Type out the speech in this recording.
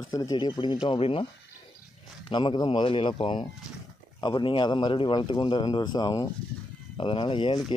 வருஷத்தில் செடியை பிடுங்கிட்டோம் அப்படின்னா நமக்கு தான் முதல் இழப்பாகும். அப்புறம் நீங்கள் அதை மறுபடியும் வளர்த்து கொண்டு 2 வருஷம் ஆகும். அதனால் 7க்கு.